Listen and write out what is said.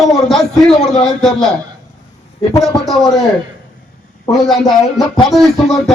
வருதா சீல வருதா தெரியல. இப்படிப்பட்ட ஒரு உங்களுக்கு அந்த பதவி சுகம்.